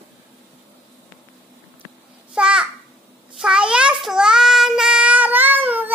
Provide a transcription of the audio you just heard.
Sayasla naran.